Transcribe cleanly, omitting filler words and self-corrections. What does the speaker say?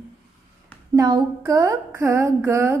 Now K, Kh, G,